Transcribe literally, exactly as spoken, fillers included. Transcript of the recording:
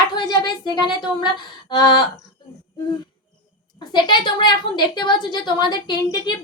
হয়ে যাবে। সেখানে তোমরা সেটাই তোমরা এখন দেখতে পাচ্ছ যে তোমাদের টেন্টেটিভ।